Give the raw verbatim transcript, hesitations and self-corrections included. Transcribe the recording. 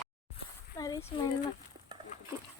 నరేష్ మా అన్న.